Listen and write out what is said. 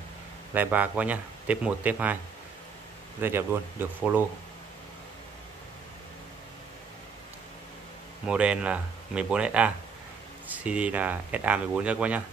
Line 3 các bác nhá, tiếp 1 tiếp 2. Rất đẹp luôn, được follow. Model là 14SA, CD là SA14 nhá các bác nhá.